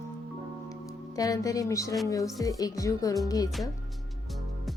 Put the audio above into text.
त्यानंतर हे मिश्रण व्यवस्थित एकजीव करून घ्यायचं.